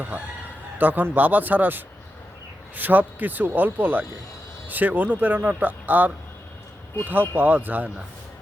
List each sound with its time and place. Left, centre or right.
0.8 s speech: right